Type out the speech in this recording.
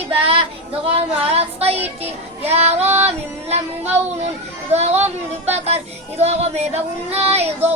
বা ইদগাম হরফ কয়টি? ইয়া রা মিম লাম ওয়াও নুন। ইদগাম দুই প্রকার, ইদগামে বাগুন্না।